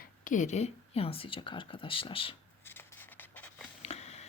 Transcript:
Geri yansıyacak arkadaşlar.